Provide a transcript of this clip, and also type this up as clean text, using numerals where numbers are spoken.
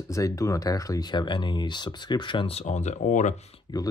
They do not actually have any subscriptions on the ore. You